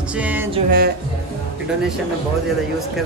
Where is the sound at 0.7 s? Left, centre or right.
Right.